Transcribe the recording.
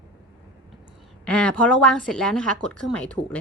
พอเราวางเสร็จแล้วนะคะ กดเครื่องหมายถูกเลย